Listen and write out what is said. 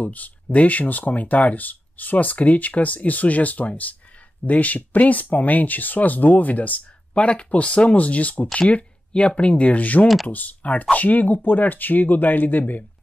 Deixe nos comentários suas críticas e sugestões. Deixe principalmente suas dúvidas para que possamos discutir e aprender juntos artigo por artigo da LDB.